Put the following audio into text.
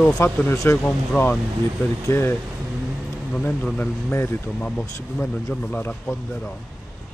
Ho fatto nei suoi confronti, perché non entro nel merito, ma possibilmente un giorno la racconterò.